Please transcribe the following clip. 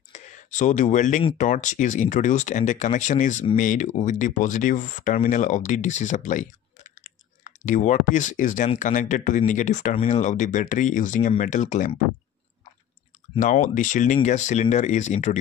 So the welding torch is introduced and a connection is made with the positive terminal of the DC supply. The workpiece is then connected to the negative terminal of the battery using a metal clamp. Now the shielding gas cylinder is introduced.